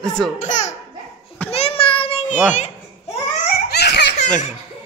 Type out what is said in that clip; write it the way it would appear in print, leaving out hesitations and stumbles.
तो नहीं मारेंगे। वाह।